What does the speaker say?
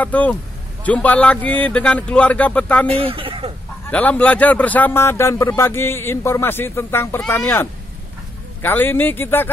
Jumpa lagi dengan keluarga petani dalam belajar bersama dan berbagi informasi tentang pertanian. Kali ini kita akan